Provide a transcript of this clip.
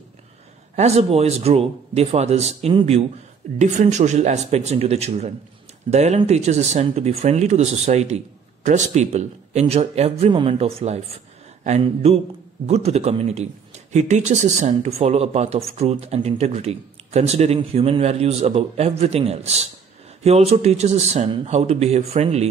As the boys grow, their fathers imbue different social aspects into their children. Dayalan teaches his son to be friendly to the society, trust people, enjoy every moment of life, and do good to the community. He teaches his son to follow a path of truth and integrity, considering human values above everything else. He also teaches his son how to behave friendly.